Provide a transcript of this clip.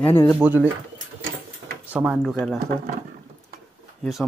यहाँनिर चाहिँ बोजूले सामान लुकाएर राख्छ। यो।